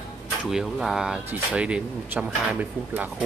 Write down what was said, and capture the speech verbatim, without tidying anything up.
Chủ yếu là chỉ sấy đến một trăm hai mươi phút là khô.